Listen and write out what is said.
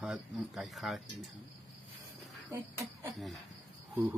Kai kha hi. Hui.